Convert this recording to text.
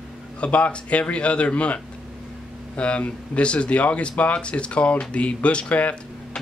A box every other month. This is the August box. It's called the Bushcraft.